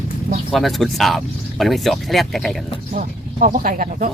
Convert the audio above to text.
บ่ เพราะมัน 03 มันไม่สิออกแค่ใกล้ๆ กัน บ่ ออกบ่ไกลกันหรอกเนาะ